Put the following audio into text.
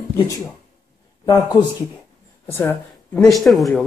Geçiyor. Narkoz gibi. Mesela neşter vuruyorlar.